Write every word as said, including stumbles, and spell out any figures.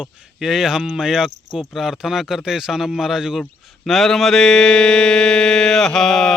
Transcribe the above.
यही हम मैया को प्रार्थना करते हैं। सानप महाराज ग्रुप, नर्मदे हर।